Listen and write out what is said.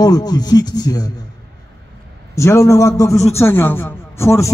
Fikcje. Zielony Ład do wyrzucenia w forsie.